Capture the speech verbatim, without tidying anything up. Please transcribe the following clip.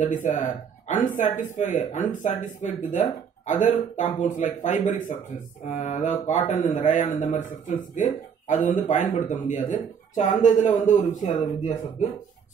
That is unsatisfy unsatisfied to the other compounds like fibric substance. அதாவது cotton, இந்த rayon, இந்த மாதிரி சப்ஸ்டன்ஸ்க்கு அது வந்து பயன்படுத்த முடியாது. ஸோ அந்த இதில் வந்து ஒரு விஷயம், அது வித்தியாசம் இருக்குது.